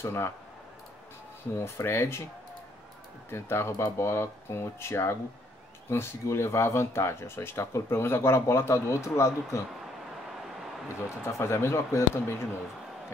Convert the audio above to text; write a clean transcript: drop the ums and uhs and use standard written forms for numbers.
Com o Fred e tentar roubar a bola com o Thiago, que conseguiu levar a vantagem. Só está, pelo menos agora a bola está do outro lado do campo. Eles vão tentar fazer a mesma coisa também de novo.